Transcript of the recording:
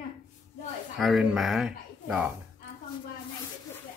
Hai bên má đỏ.